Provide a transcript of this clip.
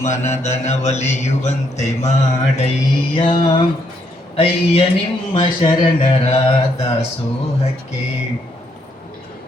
ಮನದನ ಒಲಿಯುವಂತೆ ಮಾಡಯ್ಯ, ಅಯ್ಯ ನಿಮ್ಮ ಶರಣರ ದಾಸೋಹಕ್ಕೆ.